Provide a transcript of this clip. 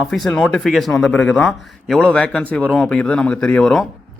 Official notification வந்த பிறகு தான் எவ்வளோ வேகன்சி வரும் அப்படிங்கிறது நமக்கு தெரிய வரும்.